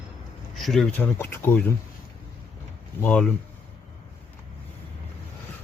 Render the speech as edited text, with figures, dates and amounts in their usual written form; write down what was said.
Şuraya bir tane kutu koydum. Malum.